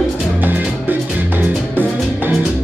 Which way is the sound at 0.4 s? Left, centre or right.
Right.